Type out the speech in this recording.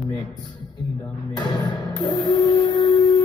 Mix, in the mix.